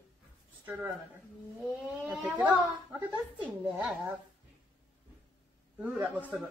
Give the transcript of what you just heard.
Stir it around in there. Yeah. And pick it up. Okay, that's enough. Ooh, that looks so good.